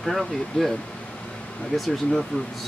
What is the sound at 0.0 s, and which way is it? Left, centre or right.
Speech, centre.